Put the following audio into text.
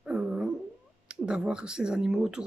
d'avoir ces animaux autour.